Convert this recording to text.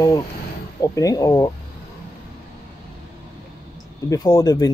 Opening or before the